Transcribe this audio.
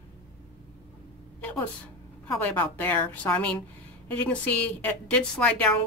It was probably about there. So, I mean, as you can see, it did slide down.